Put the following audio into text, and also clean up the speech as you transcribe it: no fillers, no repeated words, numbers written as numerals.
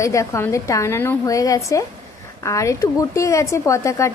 এই দেখো আমাদের টানানো হয়ে গেছে, আর একটু গুটিয়ে গেছে পতাকাটা।